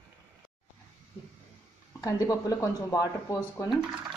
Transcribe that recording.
కందిపప్పులో కొంచెం వాటర్ పోసుకొని.